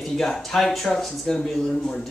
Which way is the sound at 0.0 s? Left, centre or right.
Centre.